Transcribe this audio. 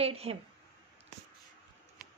Him.